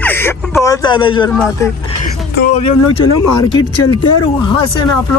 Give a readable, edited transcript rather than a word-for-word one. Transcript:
बहुत ज़्यादा शर्माते। तो अभी हम लोग चलो मार्केट चलते हैं और वहाँ से मैं आप लोग।